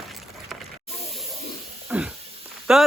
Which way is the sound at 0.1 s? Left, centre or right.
Centre.